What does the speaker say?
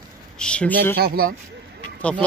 Şimşir. Bunlar taflan. Taflan.